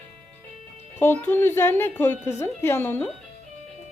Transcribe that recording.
Koltuğun üzerine koy kızım piyanonu.